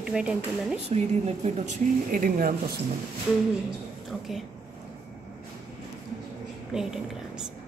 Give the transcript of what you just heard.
Wait ఎంత ఉందండి? So ఇది నెట్ వెయిట్ వచ్చి 18 గ్రామ్స్ వస్తుందండి. Okay, 18 grams.